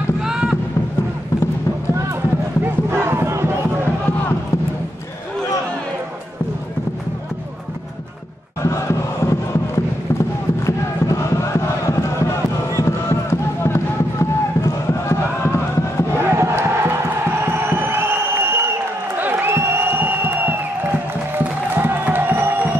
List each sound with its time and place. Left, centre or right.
0.2 s a sound: centre
2.6 s crowd: right
8.6 s crowd: left
10.1 s chant: left
14.6 s crowd: left
16.3 s crowd: right
17.5 s a sound: right
21.4 s music: right